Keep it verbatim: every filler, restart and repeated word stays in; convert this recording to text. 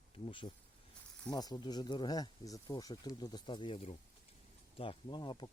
Тому що масло дуже дороге із-за того, що трудно достати ядро. Так, ну а поки.